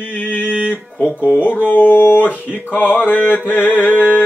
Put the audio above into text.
心惹かれて。